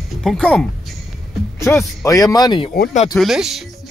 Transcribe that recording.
.com. Tschüss, euer Manni. Und natürlich.